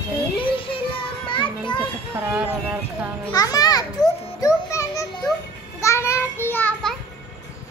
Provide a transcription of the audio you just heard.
हमन के तो फरार वरार खा गइल। तू गाना किया।